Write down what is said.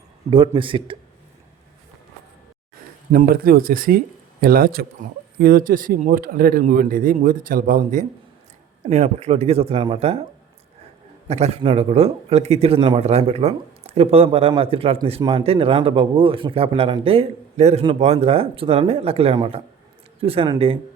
Don't miss it. Number 3 వచ్చేసి ఎలా చెప్పను. ఇది వచ్చేసి most underrated movie అండి. ఇది మూవీ అయితే చాలా బాగుంది. నేను అప్పట్లో డిగ్రీ చదువుతున్నాను అనమాట. నా క్లాస్ ఉన్నాడు ఒకడు, వాళ్ళకి థియేటర్ ఉందన్నమాట రాంపేటలో. రేపు పోదాం పారా మా థియేటర్ ఆడుతున్న సినిమా అంటే, నేను రాను బాబు, సినిమా ఫ్లాప్ అన్నారంటే, లేదా సినిమా బాగుందిరా చూద్దామని లక్కలే అనమాట. చూశానండి.